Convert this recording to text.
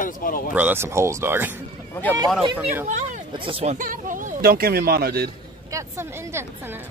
Bro, that's some holes, dog. I'm going to get mono from you. It's this one. Don't give me mono, dude. Got some indents in it.